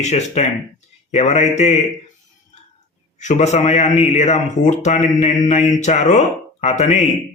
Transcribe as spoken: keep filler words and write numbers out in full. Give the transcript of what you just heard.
Time. ఎవరైతే శుభ సమయాన్ని లేదా ముహూర్తాన్ని నిర్ణయించారో అతనే.